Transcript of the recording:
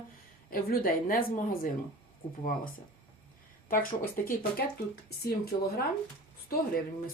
В людей, не з магазину купувалася. Так що ось такий пакет тут 7 кг, 100 гривень ми.